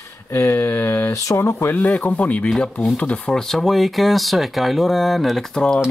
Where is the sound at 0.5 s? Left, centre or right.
Left.